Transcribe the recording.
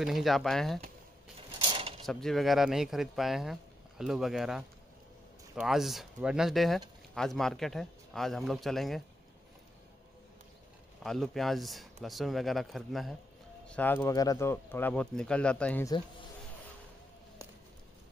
नहीं जा पाए हैं, सब्जी वगैरह नहीं खरीद पाए हैं, आलू वगैरह। तो आज वेडनेसडे है, आज मार्केट है, आज हम लोग चलेंगे। आलू प्याज लहसुन वगैरह ख़रीदना है। साग वगैरह तो थोड़ा बहुत निकल जाता है यहीं से।